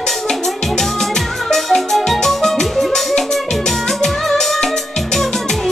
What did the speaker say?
ನಮ್ಮ ಹಣೆಬಾರ. ವಿಧಿ.